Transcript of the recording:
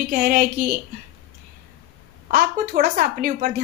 कह रहा है कि आपको थोड़ा सा अपने ऊपर ध्यान।